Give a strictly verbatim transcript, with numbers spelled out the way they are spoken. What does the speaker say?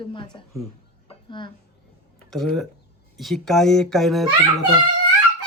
माझा. हम्म. हा. तर ही काय आहे काय नाही तुम्हाला आता.